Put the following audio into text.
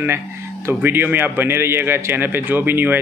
तो वीडियो में आप बने रहिएगा। चैनल पे जो भी नहीं हुआ है।